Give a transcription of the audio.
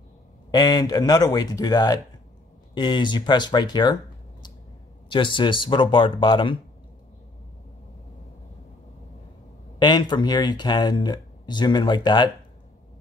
And another way to do that is you press right here, just this little bar at the bottom. And from here you can zoom in like that.